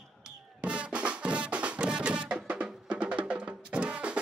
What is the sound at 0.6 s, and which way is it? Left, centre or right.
Music, right.